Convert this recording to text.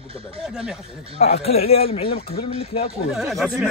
هذا ما يخافش عليك. عقل عليها المعلم قبل منك ياكل.